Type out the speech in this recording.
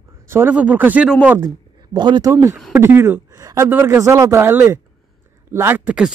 Soo Liverpool Caicedo uma ordin, 110 milyan ma dhiibino. Hadda markay soo laabta waxaa leeyahay lacagta.